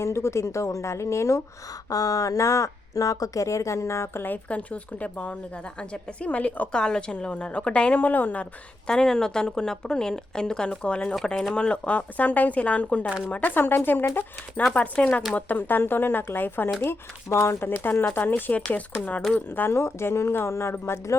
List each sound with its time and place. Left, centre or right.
0.0 s speech: left
1.9 s speech: left
4.4 s a woman's voice: centre
8.9 s a woman's voice: centre
13.1 s speech: centre
13.3 s speech: left
14.7 s a woman's voice: centre
19.5 s speech: left